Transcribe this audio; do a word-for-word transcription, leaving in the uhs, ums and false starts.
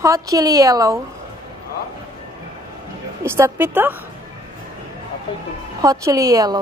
Hot chili yellow. Is dat pittig? Apa itu? Hot chili yellow.